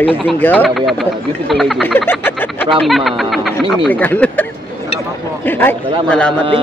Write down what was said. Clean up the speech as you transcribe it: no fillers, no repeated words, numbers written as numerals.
You single? Yeah, we have a beautiful lady from Mingming. Ay, Salamat. Salamat din.